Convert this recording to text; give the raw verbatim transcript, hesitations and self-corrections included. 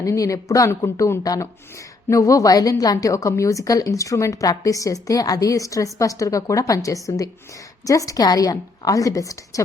అని నేను ఎప్పుడూ అనుకుంటూ ఉంటాను. నువ్వు వయలిన్ లాంటి ఒక musical instrument practice చేస్తే అది స్ట్రెస్ బస్టర్గా కూడా పనిచేస్తుంది. Just carry on, all the best.